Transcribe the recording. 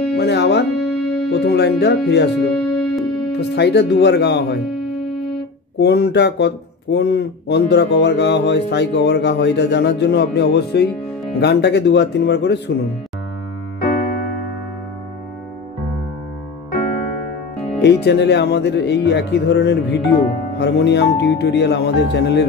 মানে আবার প্রথম লাইনটা ফিরে আসলো। স্থায়ীটা দুবার গাওয়া হয়। কোনটা কোন অন্তরা কবার গাওয়া হয়, স্থায়ী কবার গাওয়া হয়, এটা জানার জন্য আপনি অবশ্যই গানটাকে দুবার তিনবার করে শুনুন। এই চ্যানেলে আমাদের এই একই ধরনের video, harmonium tutorial আমাদের চ্যানেলে।